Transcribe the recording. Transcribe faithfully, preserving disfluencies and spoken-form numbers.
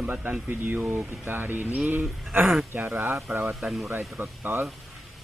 Kesempatan video kita hari ini, cara perawatan murai trotol.